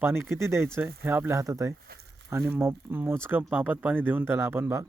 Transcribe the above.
पाणी किती द्यायचं हे आपल्या हातात आहे आणि मोजकं मापात पाणी देऊन त्याला आपण बाग.